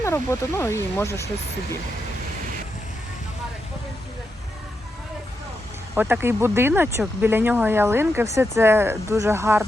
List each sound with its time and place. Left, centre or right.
0.0 s speech: centre
5.9 s speech: centre